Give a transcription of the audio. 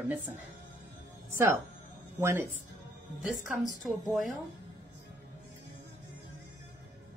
Missing. So when this comes to a boil,